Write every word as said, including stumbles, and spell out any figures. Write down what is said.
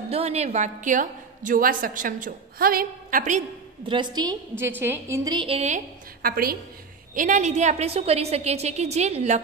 શબ્દો અને વાક્ય જોવા સક્ષમ છો. હવે આપણી દ્રષ્ટિ જે છે, ઇન્દ્રિય, એને આપણી એના લીધે આપણે શું કરી શકીએ છીએ કે જે.